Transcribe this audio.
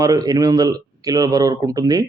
800 కిలోల బరువు వరకు ఉంటుంది.